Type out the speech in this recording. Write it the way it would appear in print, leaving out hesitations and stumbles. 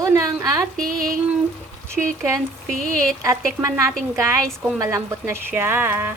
Ng ating chicken feet. At tikman natin guys kung malambot na siya.